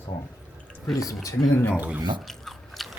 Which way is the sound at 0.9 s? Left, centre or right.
Left.